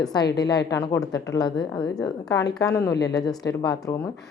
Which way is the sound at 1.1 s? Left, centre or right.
Centre.